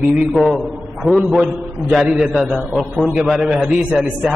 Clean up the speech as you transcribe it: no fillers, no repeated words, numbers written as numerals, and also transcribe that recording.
बीवी को खून बहुत जारी रहता था और खून के बारे में हदीस है।